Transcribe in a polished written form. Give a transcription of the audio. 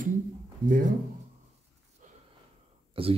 Mehr. Also